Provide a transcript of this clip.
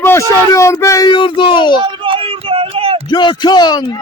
Başarıyor Beyyurdu. Gökhan.